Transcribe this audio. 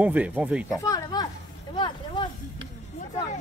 Vamos ver então. Levanta, levanta, levanta.